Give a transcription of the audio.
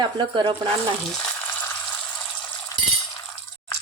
आपलं करपणार नाही.